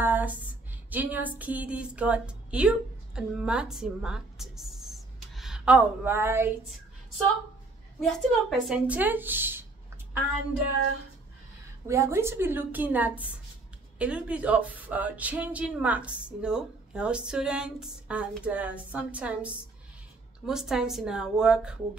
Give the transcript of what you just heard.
Genius Kiddies got you and mathematics. All right, so we are still on percentage, and we are going to be looking at a little bit of changing marks, you know, students, and sometimes, most times in our work, we'll